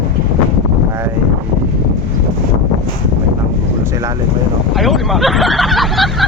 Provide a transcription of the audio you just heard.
May nanggugulo sa ilalim ayun, oh. Ayaw, di ba?